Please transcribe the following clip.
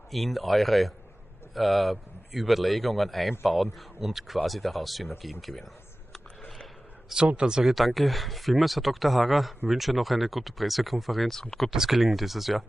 In eure Überlegungen einbauen und quasi daraus Synergien gewinnen. So, dann sage ich danke vielmals, Herr Dr. Harrer, wünsche noch eine gute Pressekonferenz und gutes Gelingen dieses Jahr.